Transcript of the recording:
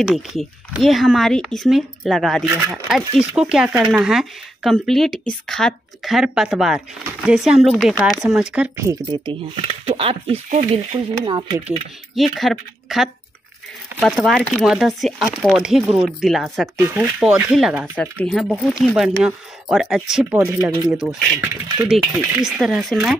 देखिए ये हमारी इसमें लगा दिया है। अब इसको क्या करना है, कंप्लीट इस खरपतवार जैसे हम लोग बेकार समझकर फेंक देते हैं, तो आप इसको बिल्कुल भी ना फेंकें। ये खरपतवार की मदद से आप पौधे ग्रोथ दिला सकते हो, पौधे लगा सकते हैं, बहुत ही बढ़िया और अच्छे पौधे लगेंगे दोस्तों। तो देखिए इस तरह से मैं।